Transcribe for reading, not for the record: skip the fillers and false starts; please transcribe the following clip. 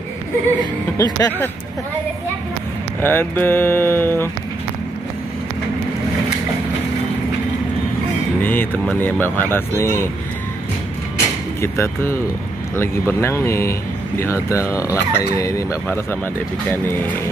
Aduh. Ini temannya Mbak Faras nih. Kita tuh lagi berenang nih di Hotel Lafayette ini, Mbak Faras sama Devika nih.